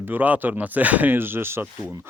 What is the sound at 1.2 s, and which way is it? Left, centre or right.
Speech, right.